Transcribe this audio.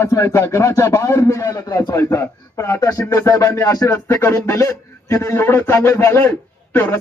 व्हायचा, घराच्या बाहेर निघायला त्रास व्हायचा. पण आता शिंदे साहेबांनी असे रस्ते करून दिले की ते एवढं चांगलं झालंय. तो.